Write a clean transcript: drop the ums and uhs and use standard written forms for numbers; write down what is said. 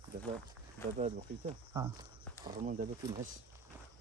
دابا هاد الوقيته الرمان دابا كينعس.